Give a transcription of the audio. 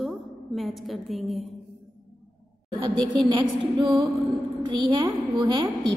तो मैच कर देंगे। अब देखिए नेक्स्ट जो ट्री है वो है।